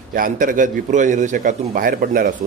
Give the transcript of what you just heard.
या अंतर्गत विप्रो या निर्देशकातून बाहेर पडणार असून.